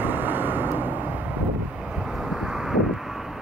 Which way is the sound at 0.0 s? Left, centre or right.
Right.